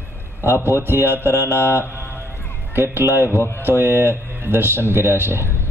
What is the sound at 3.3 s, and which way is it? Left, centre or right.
Speech, left.